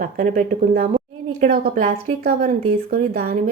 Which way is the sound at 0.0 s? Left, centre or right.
Right.